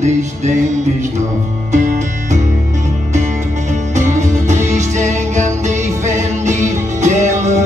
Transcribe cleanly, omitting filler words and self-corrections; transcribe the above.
Dich denk ich noch. Ich denk an dich, wenn die Dämme.